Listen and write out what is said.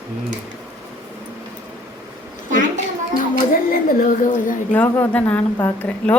நான் முதல்ல இந்த லோகோவை தான். லோகோ தான் நானும் பார்க்குறேன்.